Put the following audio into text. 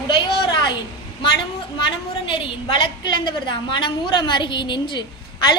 உடையோராயின் மனமுற நெறியின் வழக்கிழந்தவர்தாம் மனமூர மருகி நின்று.